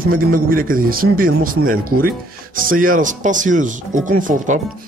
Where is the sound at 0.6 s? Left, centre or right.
Right.